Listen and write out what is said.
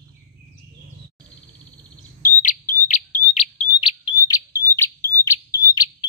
(no speech)